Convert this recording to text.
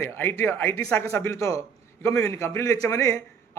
IT శాఖ సభ్యులతో ఇక మేము ఇన్ని కంపెనీలు తెచ్చామని.